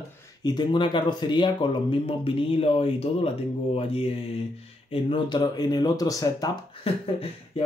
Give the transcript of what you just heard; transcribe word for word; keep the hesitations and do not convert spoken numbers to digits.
Y tengo una carrocería con los mismos vinilos y todo, la tengo allí en, en otro, en el otro setup. Y